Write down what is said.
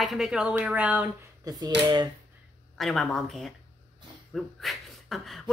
I can make it all the way around, to see if, I know my mom can't.